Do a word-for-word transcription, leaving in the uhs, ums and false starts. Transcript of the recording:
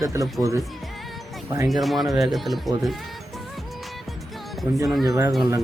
வேகத்தில் போகுது, பயங்கரமான வேகத்தில் போகுது. கொஞ்சம் கொஞ்சம் வேகம் இல்லைங்க.